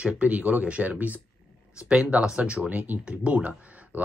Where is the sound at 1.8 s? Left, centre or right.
Centre.